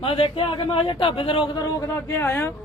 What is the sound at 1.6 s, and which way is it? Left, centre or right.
Speech, left.